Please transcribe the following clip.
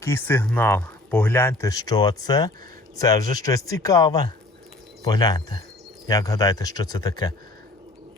Який сигнал. Погляньте, що це. Це вже щось цікаве. Погляньте. Як гадаєте, що це таке?